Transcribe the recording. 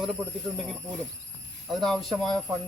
ചുമതലപ്പെടുത്തിയിട്ടുണ്ടെങ്കിൽ പോലും അതിനാവശ്യമായ ഫണ്ട്.